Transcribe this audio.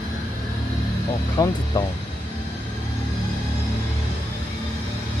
카운트다운.